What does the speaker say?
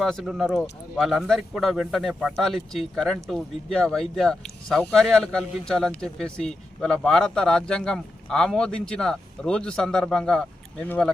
వాసులు ఉన్నారో వాళ్ళందరికీ కూడా వెంటనే పట్టాలు ఇచ్చి కరెంటు, విద్య, వైద్య సౌకర్యాలు కల్పించాలని చెప్పేసి ఇవాళ భారత రాజ్యాంగం ఆమోదించిన రోజు సందర్భంగా మేము ఇవాళ.